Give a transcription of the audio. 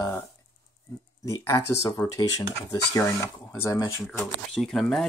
the axis of rotation of the steering knuckle, as I mentioned earlier. So you can imagine.